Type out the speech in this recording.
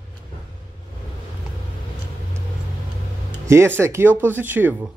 Esse aqui é o positivo.